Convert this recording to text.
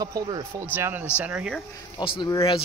Cup holder that folds down in the center here. Also, the rear has